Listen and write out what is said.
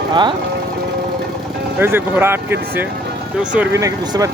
হ্যাঁ, এই যে ঘোড়া আটকে দিছে, কেউ চড়বি নাকি বুঝতে পারছি।